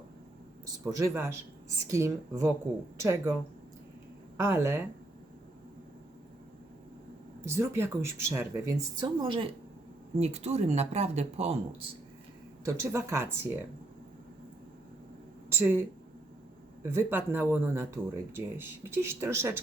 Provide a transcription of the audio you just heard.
Spożywasz, z kim, wokół czego, ale zrób jakąś przerwę. Więc co może niektórym naprawdę pomóc, to czy wakacje, czy wypad na łono natury gdzieś troszeczkę.